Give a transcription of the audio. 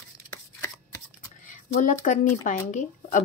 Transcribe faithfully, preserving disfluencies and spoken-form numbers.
वो लक कर नहीं पाएंगे। अब।